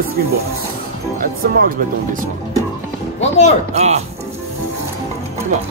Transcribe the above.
Spin bonus. That's a max bet on this one. One more. Ah. Come on.